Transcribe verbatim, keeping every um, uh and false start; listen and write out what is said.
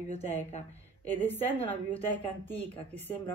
Biblioteca, ed essendo una biblioteca antica che sembra